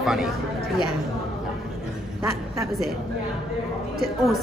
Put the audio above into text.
Funny. Yeah. That was it.